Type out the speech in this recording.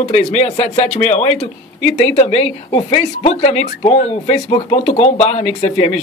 367768. E tem também o Facebook da Mix, o facebook.com/mixfmj.